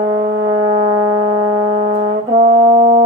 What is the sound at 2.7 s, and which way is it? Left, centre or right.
Music, centre.